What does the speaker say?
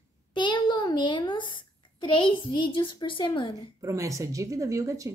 Pelo menos 3 vídeos por semana. Promessa é dívida, viu, gatinho?